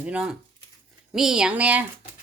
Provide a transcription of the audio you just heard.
พี่น้อง มีอหย่างแน่